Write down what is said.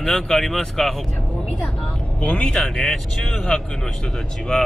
なんかありますか？じゃあゴミだな。ゴミだね。中博の人たちは。